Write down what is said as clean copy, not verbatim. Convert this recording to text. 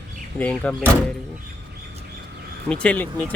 ఇది ఏం company tyre? ఇది మిచెలిన్.